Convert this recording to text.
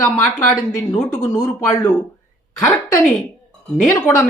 మాట్లాడింది 100కు 100 పాళ్ళు కరెక్ట్ అని నేను కూడా.